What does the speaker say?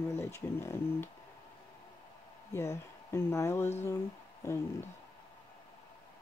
Religion and yeah, and nihilism and.